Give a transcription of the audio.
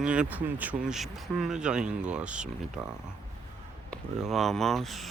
공예품 정시 판매장인 것 같습니다. 여기가 아마.